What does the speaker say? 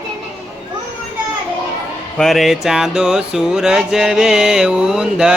ફરે ચાંદો સૂરજ વે ઉંદર.